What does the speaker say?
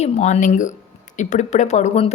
Morning ఇప్పుడిప్పుడే పడుకుని.